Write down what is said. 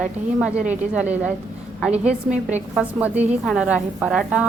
पराठेही माझे रेडी झालेले आहेत आणि हेच मी ब्रेकफास्टमध्येही खाणार आहे पराठा.